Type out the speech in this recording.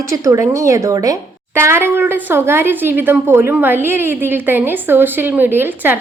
തുടങ്ങിയതോടെ താരങ്ങളുടെ സ്വകാര്യ ജീവിതം പോലും വലിയ രീതിയിൽ തന്നെ സോഷ്യൽ മീഡിയയിൽ.